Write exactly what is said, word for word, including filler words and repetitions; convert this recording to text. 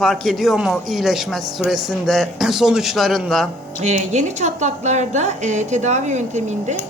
Fark ediyor mu iyileşme süresinde, sonuçlarında? E, yeni çatlaklarda e, tedavi yönteminde.